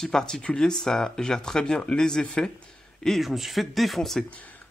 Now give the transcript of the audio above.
Particulier, ça gère très bien les effets. Et je me suis fait défoncer.